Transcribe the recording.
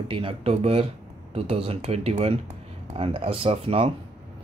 In October 2021, and as of now.